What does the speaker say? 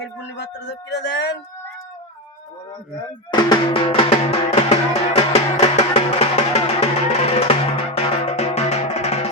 পুণ্যপাত্র দক্ষিণা দেন।